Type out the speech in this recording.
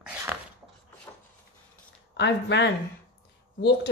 I ran, walked.